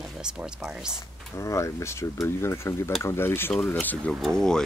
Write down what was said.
Of the sports bars. All right, Mr. Boo, you gonna come get back on Daddy's shoulder? That's a good boy.